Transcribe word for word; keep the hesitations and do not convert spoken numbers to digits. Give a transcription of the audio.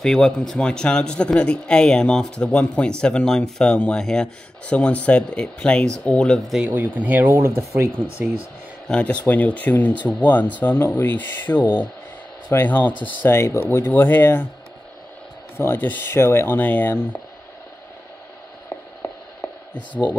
Welcome to my channel. Just looking at the A M after the one point seven nine firmware here. Someone said it plays all of the, or you can hear all of the frequencies uh, just when you're tuned into one. So I'm not really sure. It's very hard to say, but we're here. I thought I'd just show it on A M. This is what